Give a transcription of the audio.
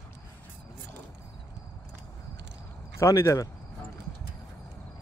ثاني double.